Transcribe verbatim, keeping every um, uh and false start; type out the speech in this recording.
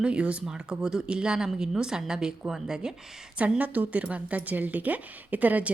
Use ಮಾಡ್ಕೋಬೋದು. ಇಲ್ಲ ನಮಗಿನ್ನೂ ಸಣ್ಣ ಬೇಕು ಅಂದಾಗೆ ಸಣ್ಣ ತೂತಿರುವಂಥ ಜಲ್ಡಿಗೆ ಈ ಥರ.